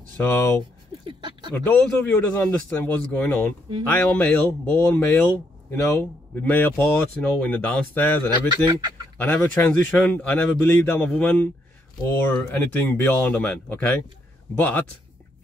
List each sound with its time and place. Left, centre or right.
0.2 s speech: centre
1.0 s a sound: centre
1.5 s speech: centre